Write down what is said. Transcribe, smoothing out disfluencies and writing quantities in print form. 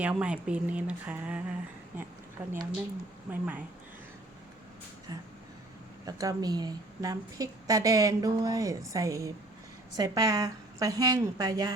นียวใหม่ปีนี้นะคะ เนี่ยข้าวเหนียวนึ่งใหม่ๆค่ะ แล้วก็มีน้ำพริกตาแดงด้วยใส่ปลาแห้งปลาย่าง